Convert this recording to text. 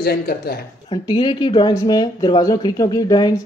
Design करता है। Interior की ड्राइंग्स में दरवाज़ों, खिड़कियों की ड्राइंग्स।